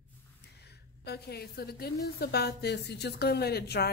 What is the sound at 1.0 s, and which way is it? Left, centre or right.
Speech, left.